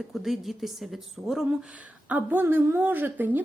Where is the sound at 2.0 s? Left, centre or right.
Right.